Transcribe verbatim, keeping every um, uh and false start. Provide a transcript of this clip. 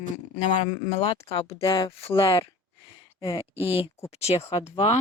Не мармеладка, а буде флер і купчиха два.